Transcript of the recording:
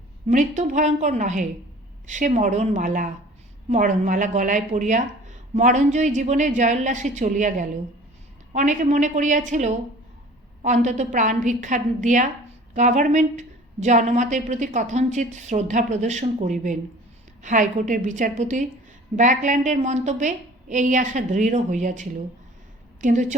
মৃত্যু ভয়ঙ্কর নহে, সে মরণমালা। মরণমালা গলায় পড়িয়া মরণজয়ী জীবনের জয়োল্লাসে চলিয়া গেল। অনেকে মনে করিয়াছিল, অন্তত প্রাণ ভিক্ষা দিয়া গভর্নমেন্ট জনমতের প্রতি কথঞ্চিৎ শ্রদ্ধা প্রদর্শন করিবেন। হাইকোর্টের বিচারপতি ব্যাকল্যান্ডের মন্তব্যে এই আশা দৃঢ় হইয়াছিল। কিন্তু।